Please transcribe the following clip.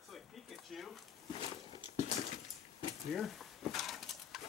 Like Pikachu. Here.